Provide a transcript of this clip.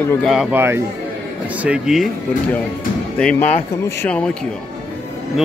Lugar vai seguir, porque ó, tem marca no chão aqui, ó.